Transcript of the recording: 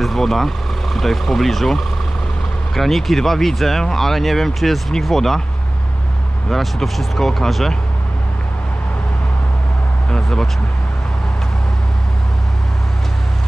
Jest woda tutaj w pobliżu. Kraniki dwa widzę, ale nie wiem, czy jest w nich woda. Zaraz się to wszystko okaże. Teraz zobaczymy.